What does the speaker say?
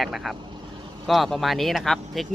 กนะครับ ก็ประมาณนี้นะครับเทค